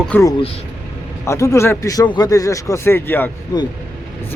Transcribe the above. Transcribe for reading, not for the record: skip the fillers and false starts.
Кругу ж. А тут уже пішов ходить же ж косить як. Ну, з